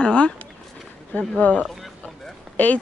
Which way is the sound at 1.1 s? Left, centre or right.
Left.